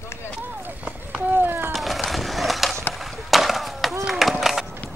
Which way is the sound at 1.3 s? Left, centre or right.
Right.